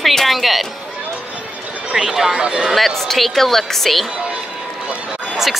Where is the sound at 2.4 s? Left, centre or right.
Right.